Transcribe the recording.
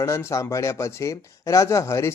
વર્ણન સાંભળ્યા પછી રાજા.